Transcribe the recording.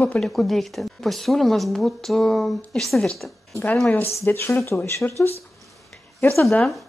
Palieku dygti. Pasiūlymas būtų išsivirti. Galima juos įsidėti į šaldytuvą išvirtus. Ir tada